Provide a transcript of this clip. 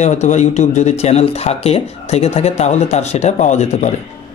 হয়তো বা ইউটিউব যদি চ্যানেল থেকে থাকে তাহলে তার সেটা পাওয়া যেতে পারে।